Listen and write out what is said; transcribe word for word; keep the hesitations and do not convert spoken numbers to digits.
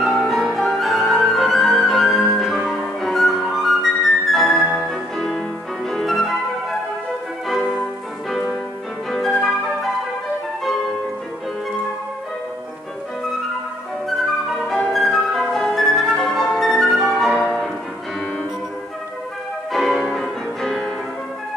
(no speech)